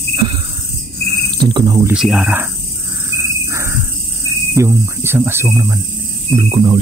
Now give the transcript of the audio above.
Diyan ko nahuli si Ara. Yung isang aswang naman, doon ko nahuli.